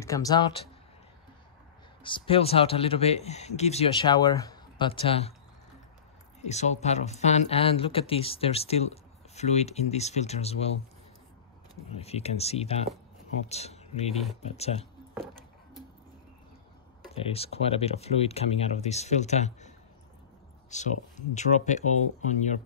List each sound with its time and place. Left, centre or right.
0.0 s speech: centre
2.0 s speech: centre
6.4 s speech: centre
12.0 s speech: centre
17.1 s speech: centre
20.7 s speech: centre